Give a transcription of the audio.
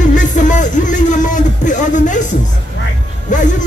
You mix them up, you mingle among the other nations. Right? You